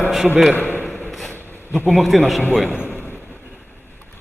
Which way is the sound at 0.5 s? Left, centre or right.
Left.